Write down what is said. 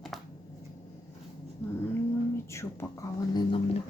Ну, нічого, поки вони нам не.